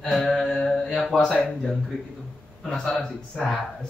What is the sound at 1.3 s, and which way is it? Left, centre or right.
Speech, left.